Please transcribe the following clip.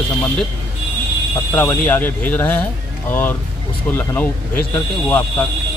संबंधित पत्रावली आगे भेज रहे हैं और उसको लखनऊ भेज करके वो आपका।